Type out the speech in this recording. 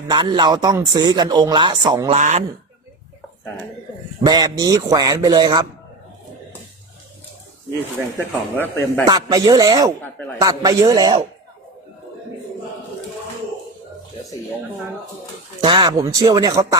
นั้นเราต้องซื้อกันองค์ละ2 ล้าน ใช่ แบบนี้แขวนไปเลยครับ นี่แสดงเจ้าของก็เตรียมแบ่ง ตัดไปเยอะแล้ว ตัดไปเยอะแล้ว เหลือสี่องค์ ผมเชื่อว่าเนี่ยเขาตัด